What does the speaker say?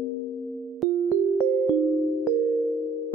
(no speech)